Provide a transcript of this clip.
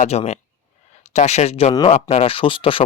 জমে। চাষের জন্য আপনারা সুস্থ।